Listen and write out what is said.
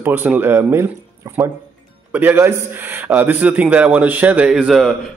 Personal mail of mine. But yeah guys, this is the thing that I want to share. There is a